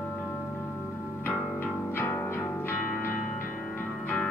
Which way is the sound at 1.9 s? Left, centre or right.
Left.